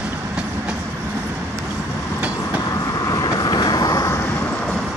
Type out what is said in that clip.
(no speech)